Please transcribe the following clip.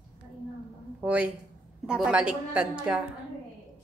Hoy, bumaliktad ka.